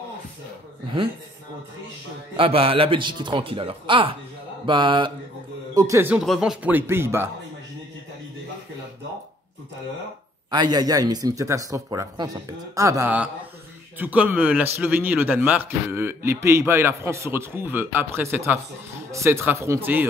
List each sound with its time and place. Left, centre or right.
2.3 s a man's voice: right
10.5 s a man's voice: centre